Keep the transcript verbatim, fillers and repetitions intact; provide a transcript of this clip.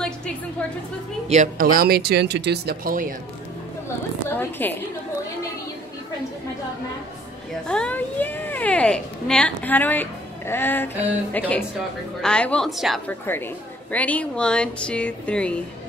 Like to take some portraits with me? Yep. Allow me to introduce Napoleon. Hello, it's lovely Okay. to see you, Napoleon. Maybe you could be friends with my dog, Max. Yes. Oh, yay! Now, how do I... Okay. okay. Uh, Don't stop recording. I won't stop recording. Ready? One, two, three.